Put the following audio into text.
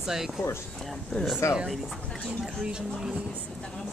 Like, Of course. Yeah. Parisian ladies.